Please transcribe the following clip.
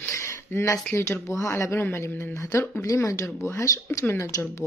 الناس اللي جربوها على بالهم على من نهضر، واللي ما جربوهاش نتمنى تجربوها.